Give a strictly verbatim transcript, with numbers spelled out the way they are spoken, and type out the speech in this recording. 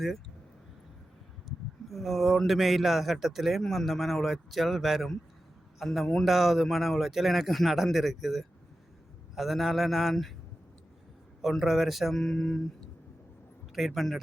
ஒன்றுமே இல்லாத கட்டத்திலேயும் அந்த மன உளைச்சல் வரும். அந்த மூன்றாவது மன உளைச்சல் எனக்கு நடந்திருக்குது. அதனால் நான் ஒன்றரை வருஷம் ட்ரீட்மெண்ட்.